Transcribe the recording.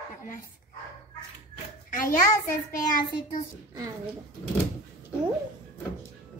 Nada más. Adiós, pedacitos.